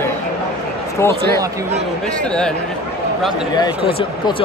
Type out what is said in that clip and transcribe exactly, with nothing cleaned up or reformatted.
He's caught it. Like he really missed it there and he just grabbed it. Yeah, he caught it, caught it.